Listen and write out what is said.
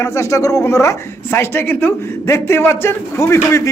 চেষ্টা করবো বন্ধুরা। সাইজটা কিন্তু দেখতেই পাচ্ছেন খুবই খুবই।